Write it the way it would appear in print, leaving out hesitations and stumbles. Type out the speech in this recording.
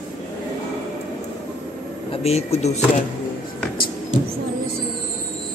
अभी दूसरा।